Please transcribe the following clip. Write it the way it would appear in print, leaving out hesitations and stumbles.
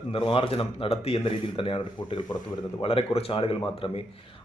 നിർമ്മാർജ്ജനം നടത്തി എന്ന രീതിയിൽ തന്നെയാണ് റിപ്പോർട്ടുകൾ പുറത്തു വരുന്നത്. വളരെ കുറച്ച് ആളുകൾ മാത്രമേ